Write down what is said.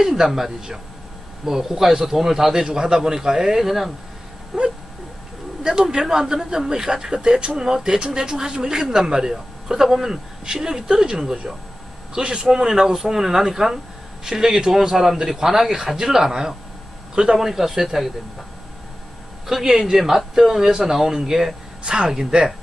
진단 말이죠. 뭐 국가에서 돈을 다 대주고 하다 보니까 에이 그냥 뭐 내 돈 별로 안 드는데 뭐 이까짓 거 대충 뭐 대충 대충 하지 뭐 이렇게 된단 말이에요. 그러다 보면 실력이 떨어지는 거죠. 그것이 소문이 나고 소문이 나니까 실력이 좋은 사람들이 관악에 가지를 않아요. 그러다 보니까 쇠퇴하게 됩니다. 거기에 이제 맞등해서 나오는 게 사학인데.